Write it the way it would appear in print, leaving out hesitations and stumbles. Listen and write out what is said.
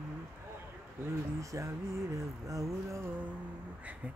Òrìṣà bí rẹ̀ Awólọ́wọ̀.